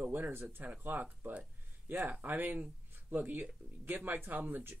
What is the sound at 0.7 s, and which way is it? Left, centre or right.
Speech, right.